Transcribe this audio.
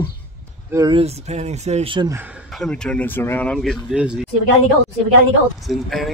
There is the panning station. Let me turn this around. I'm getting dizzy. See if we got any gold. See if we got any gold. It's in the panning.